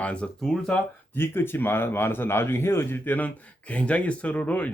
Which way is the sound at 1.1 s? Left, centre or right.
Left.